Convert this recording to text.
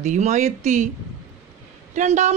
പരാതിയുമായെത്തി. രണ്ടാം.